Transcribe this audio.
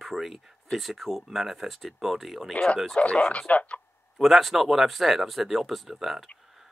physical manifested body on each of those occasions. Well, that's not what I've said. I've said the opposite of that.